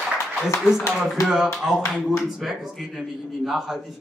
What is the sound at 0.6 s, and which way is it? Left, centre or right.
Speech, centre.